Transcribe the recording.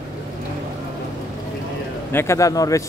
Ne kadar Norveç?